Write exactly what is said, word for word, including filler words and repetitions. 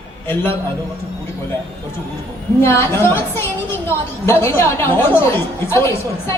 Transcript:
എല്ലാം അത് കുറച്ച് കൂടി പോലെ കുറച്ച് കൂടി പോലെ. ഞാൻ Don't say anything naughty. Okay, no, no, no, chance. Not naughty. It's fine, Okay, it's fine.